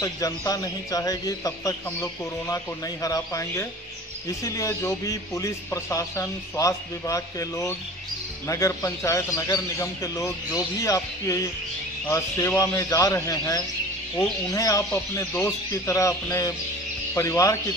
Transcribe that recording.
तक जनता नहीं चाहेगी तब तक हम लोग कोरोना को नहीं हरा पाएंगे। इसीलिए जो भी पुलिस प्रशासन, स्वास्थ्य विभाग के लोग, नगर पंचायत, नगर निगम के लोग जो भी आपकी सेवा में जा रहे हैं, वो उन्हें आप अपने दोस्त की तरह, अपने परिवार की।